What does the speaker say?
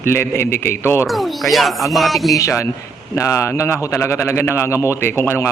LED indicator. Kaya ang mga technician na ngangaho talaga, talaga nangangamote kung ano nga.